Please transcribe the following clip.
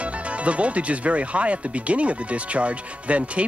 The voltage is very high at the beginning of the discharge, then tapers.